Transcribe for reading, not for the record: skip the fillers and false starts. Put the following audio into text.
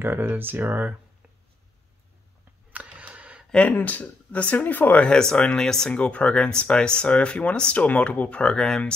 Go to 0. And the 74 has only a single program space, so if you want to store multiple programs